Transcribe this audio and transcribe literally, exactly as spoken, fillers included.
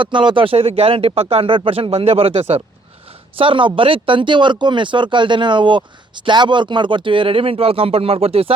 ನಲ್ವತ್ತು ವರ್ಷ ಇದು ಗ್ಯಾರಂಟಿ ಪಕ್ಕ ಹಂಡ್ರೆಡ್ ಪರ್ಸೆಂಟ್ ಬಂದೇ ಬರುತ್ತೆ ಸರ್. ಸರ್, ನಾವು ಬರೀ ತಂತಿ work, mess work ಅಲ್ಲದೆ ನಾವು ಸ್ಲ್ಯಾಬ್ ವರ್ಕ್ ಮಾಡ್ಕೊಡ್ತೀವಿ, readymade wall compound ಮಾಡ್ಕೊಡ್ತೀವಿ ಸರ್.